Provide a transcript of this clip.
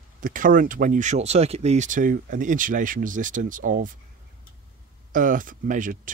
The current when you short circuit these two, and the insulation resistance of earth measured.